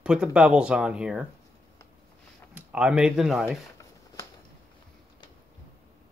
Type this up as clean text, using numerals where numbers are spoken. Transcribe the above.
Put the bevels on here. I made the knife.